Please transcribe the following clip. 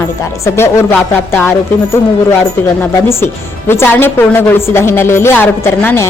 ಮಾಡಿದ್ದಾರೆ. ಸದ್ಯ ಓರ್ವ ಅಪ್ರಾಪ್ತ ಆರೋಪಿ ಮತ್ತು ಮೂವರು ಆರೋಪಿಗಳನ್ನು ಬಂಧಿಸಿ ವಿಚಾರಣೆ ಪೂರ್ಣಗೊಳಿಸಿದ ಹಿನ್ನೆಲೆಯಲ್ಲಿ ಆರೋಪಿತರನ್ನ.